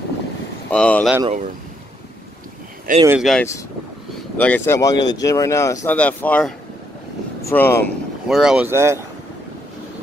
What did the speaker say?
Land Rover. Anyways, guys, like I said, I'm walking to the gym right now. It's not that far from where I was at.